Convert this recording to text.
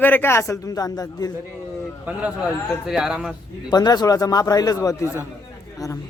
वगैरे काय असेल तुमचा अंदाज देईल? तरी 15-16 लिटर तरी आरामात. 15-16चा माप राहीलच बुवा तिचं आराम.